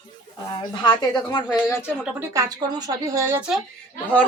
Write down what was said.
আর ভাত এরকম আমার হয়ে গেছে, মোটামুটি কাজকর্ম সবই হয়ে গেছে। ঘর।